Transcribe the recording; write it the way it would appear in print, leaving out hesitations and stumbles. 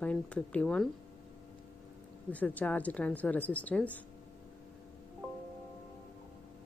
0.51. This is charge transfer resistance.